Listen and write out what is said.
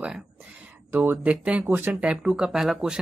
है। तो देखते हैं क्वेश्चन टाइप 2 का पहला क्वेश्चन।